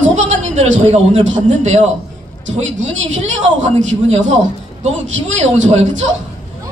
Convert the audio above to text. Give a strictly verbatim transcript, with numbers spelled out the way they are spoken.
소방관님들을 저희가 오늘 봤는데요. 저희 눈이 힐링하고 가는 기분이어서 너무 기분이 너무 좋아요. 그쵸?